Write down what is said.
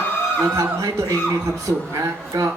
เราทำให้ตัวเองมีความสุขนะก็